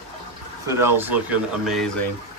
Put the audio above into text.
Fidel's looking amazing.